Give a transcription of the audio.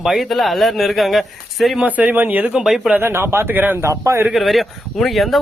பயத்துல அலர்னு இருக்காங்க. சரிம்மா சரிம்மா, நீ எதுக்கும் பயப்படாத, நான் பாத்துக்கிறேன். அந்த அப்பா இருக்கிற வரையும் உனக்கு எந்த